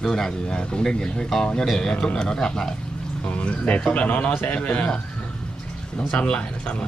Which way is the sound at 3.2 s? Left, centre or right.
Left.